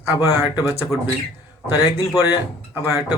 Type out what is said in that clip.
আবার আরেকটা বাচ্চা ফুটবে, তার একদিন পরে আবার একটা।